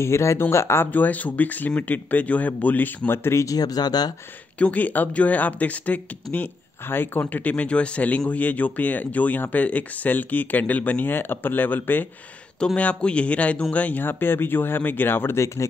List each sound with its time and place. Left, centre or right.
0.0 s speech: left
3.4 s speech: left
4.6 s speech: left
12.5 s speech: centre; by 15.6 s left